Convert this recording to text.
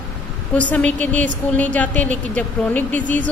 कुछ समय के लिए स्कूल नहीं जाते हैं, लेकिन जब क्रॉनिक डिजीज़।